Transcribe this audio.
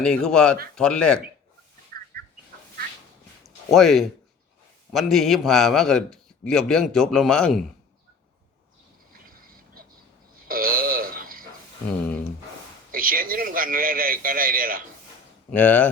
นี่คือว่าท่อนแรก โอ้ย วันที่ 25 มาก็เรียบเรียงจบแล้วมั้ง เออ ไปเขียนอยู่นำกันได้ก็ได้เด้ล่ะ เออ